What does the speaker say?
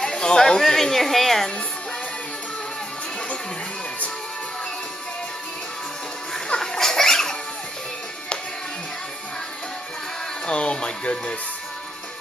Start moving your hands. Start moving your hands. Oh my goodness.